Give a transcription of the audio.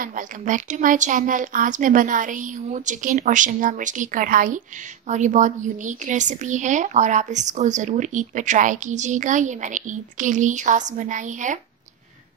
And welcome back to my channel. आज मैं बना रही हूँ चिकन और शिमला मिर्च की कढ़ाई और ये बहुत यूनिक रेसिपी है और आप इसको ज़रूर ईद पे ट्राई कीजिएगा। ये मैंने ईद के लिए ही ख़ास बनाई है।